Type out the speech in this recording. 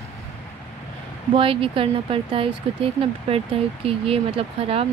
Boil भी करना पड़ता है, उसको देखना भी पड़ता है कि ये मतलब ख़राब।